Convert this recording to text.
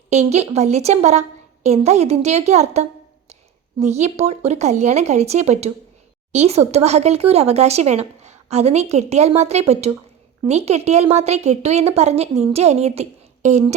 എങ്കിൽ വല്യച്ഛൻ പറ, എന്താ ഇതിന്റെയൊക്കെ അർത്ഥം? നീയിപ്പോൾ ഒരു കല്യാണം കഴിച്ചേ പറ്റൂ. ഈ സ്വത്തുവകകൾക്ക് ഒരു അവകാശി വേണം. അത് നീ കെട്ടിയാൽ മാത്രമേ പറ്റൂ. നീ കെട്ടിയാൽ മാത്രമേ കെട്ടൂ എന്ന് പറഞ്ഞ് നിന്റെ അനിയത്തി എന്റെ